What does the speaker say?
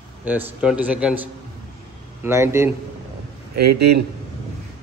Yes, 20 seconds. 19, 18.